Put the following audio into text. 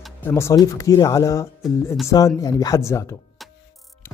مصاريف كثيرة على الإنسان يعني بحد ذاته.